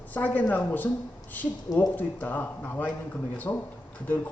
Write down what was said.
싸게 나온 곳은 15억도 있다. 나와 있는 금액에서 그들.